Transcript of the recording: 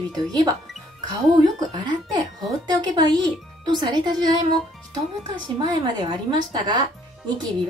ビといえば顔をよく洗って放っておけばいいとされた時代も一昔前まではありましたが、ニキビ。